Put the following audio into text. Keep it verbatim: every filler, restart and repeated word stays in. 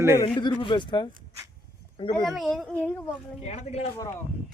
ரெண்டு திருப்பு பேசுதா அங்க. நம்ம எங்க- எங்க போகலாம்? கிணத்துக்குள்ள போறோம்.